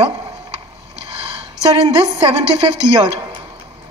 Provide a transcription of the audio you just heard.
Sir, in this 75th year,